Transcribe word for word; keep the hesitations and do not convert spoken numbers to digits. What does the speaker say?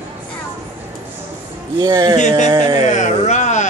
Yay! Yeah, right.